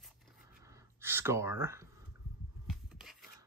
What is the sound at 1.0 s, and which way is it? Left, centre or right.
Speech, centre.